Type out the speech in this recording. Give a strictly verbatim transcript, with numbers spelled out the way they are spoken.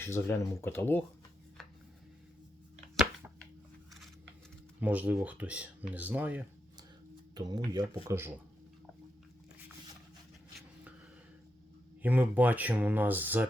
Заглянемо в каталог. Можливо, хтось не знає, тому я покажу. І ми бачимо, у нас за